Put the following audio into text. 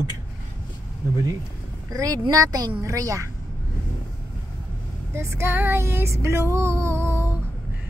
Nobody? Read nothing, Rhea. The sky is blue.